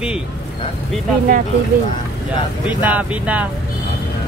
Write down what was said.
Vina TV. Yeah, Vina.